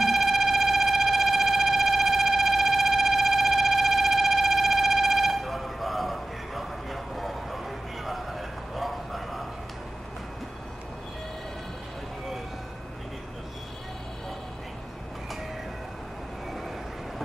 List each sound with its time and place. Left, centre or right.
0.0 s siren: centre